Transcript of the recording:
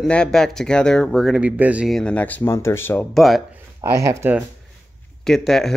Putting that back together, we're going to be busy in the next month or so, but I have to get that.